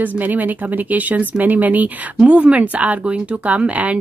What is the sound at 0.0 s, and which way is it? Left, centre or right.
Speech, right.